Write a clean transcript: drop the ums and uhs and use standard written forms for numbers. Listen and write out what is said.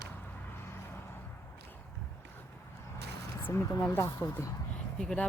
असं मी तुम्हाला दाखवते इकडं.